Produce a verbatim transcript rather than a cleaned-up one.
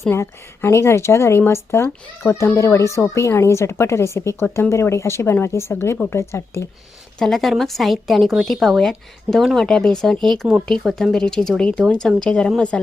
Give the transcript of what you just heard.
Snack आणि घरच्या घरी मस्त कोथिंबीर वडी, सोपी आणि झटपट रेसिपी. कोथिंबीर वडी अशी बनवा की सगळी बोटं चाटतील. चला तर मग साहित्य आणि कृती पाहूयात. दोन वाट्या बेसन, एक मोठी कोथिंबीरीची जुडी, दोन चमचे गरम मसाला.